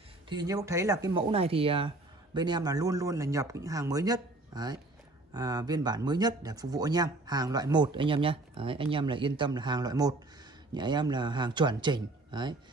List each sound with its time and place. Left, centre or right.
0.3 s speech: centre